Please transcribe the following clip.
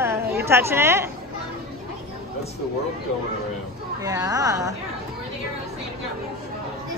You touching it? That's the world going around. Yeah.